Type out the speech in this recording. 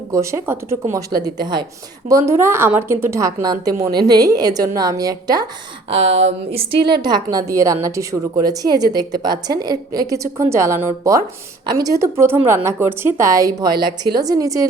গোশে কতটুকু মশলা দিতে হয়। বন্ধুরা, আমার কিন্তু ঢাকনা আনতে মনে নেই, এজন্য আমি একটা স্টিলের ঢাকনা দিয়ে রান্নাটি শুরু করেছি। এই যে দেখতে পাচ্ছেন, কিছুক্ষণ জ্বালানোর পর আমি যেহেতু প্রথম রান্না করছি তাই ভয় লাগছিল যে নিচে।